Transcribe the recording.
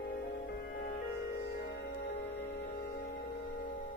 (no speech)